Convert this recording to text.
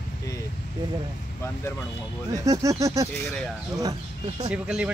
के? क्या करे? बंदर बनूंगा बोले। क्या करेगा? छिपकली।